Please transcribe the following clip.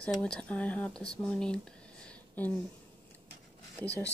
I went to IHOP this morning, and these are